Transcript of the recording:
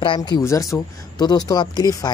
Prime के users हो तो दोस्तों आपके लिए।